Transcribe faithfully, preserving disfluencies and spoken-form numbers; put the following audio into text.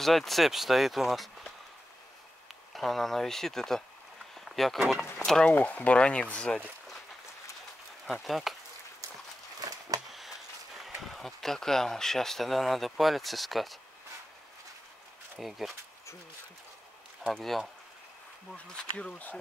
Сзади цепь стоит у нас. Она нависит, это якобы траву боронит сзади. А так, вот такая вот. Сейчас тогда надо палец искать. Игорь. А где он? Можно скировать.